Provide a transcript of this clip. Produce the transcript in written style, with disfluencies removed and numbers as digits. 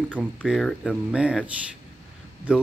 Compare and match those.